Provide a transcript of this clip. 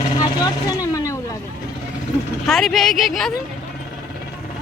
આ ચોટ છે ને, મને એવું લાગે. હારી ફેવિક્વિક નથી.